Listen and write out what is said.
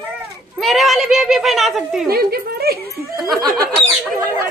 मेरे वाले भी अभी पहना सकती हूँ।